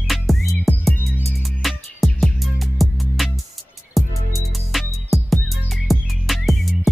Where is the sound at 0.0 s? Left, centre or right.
Centre.